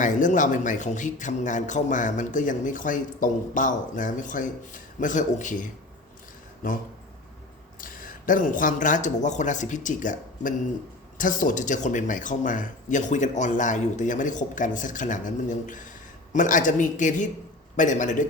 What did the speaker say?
ๆ เรื่องราวใหม่ ๆ ของที่ทำงานเข้ามา มันก็ยังไม่ค่อยตรงเป้านะไม่ค่อยโอเค เนาะ ด้านของความรักจะบอกว่าคนราศีพิจิกอ่ะมันถ้าโสดจะเจอคนใหม่ๆเข้ามา ยังคุยกันออนไลน์อยู่แต่ยังไม่ได้คบกันสักขนาดนั้น มันอาจจะมีเกณฑ์ที่ไปไหนมาไหนด้วย